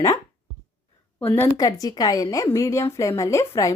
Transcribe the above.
ಒಂದೊಂದು ಕರ್ಜಿಕಾಯನ್ನೇ ಮೀಡಿಯಂ ಫ್ಲೇಮಲ್ಲಿ ಫ್ರೈ.